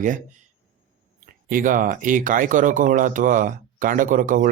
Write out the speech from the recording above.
ಈಗ ಈ ಕಾಯಿ ಕೊರಕ ಹುಳ ಅಥವಾ ಕಾಂಡ ಕೊರಕ ಹುಳ.